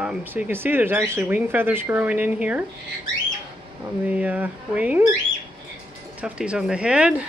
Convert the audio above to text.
So you can see there's actually wing feathers growing in here on the wing. Tufties on the head.